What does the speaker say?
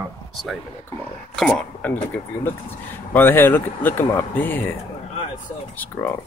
It's not even there. Come on. Come on. I need a good view. Look, by the head. Look at my beard. All right, so it's growing.